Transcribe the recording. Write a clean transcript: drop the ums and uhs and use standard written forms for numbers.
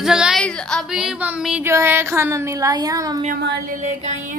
तो गाइस अभी मम्मी जो है खाना नहीं लाई है, मम्मी हमारे लिए लेके आई है।